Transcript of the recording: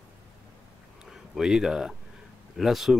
Vous voyez, la semoule.